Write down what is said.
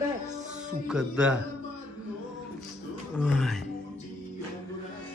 Сука, да. Ой.